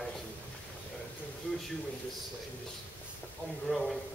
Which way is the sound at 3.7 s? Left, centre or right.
Centre.